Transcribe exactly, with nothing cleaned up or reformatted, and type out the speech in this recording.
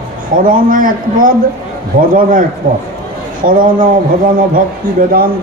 শৰণ এক পদ, ভজন এক পদ। শৰণ ভজন ভক্তি বেদান্ত।